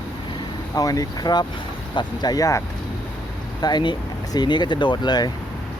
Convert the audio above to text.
เอาอันนี้ครับตัดสินใจยาก ถ้าไอ้นี้สีนี้ก็จะโดดเลย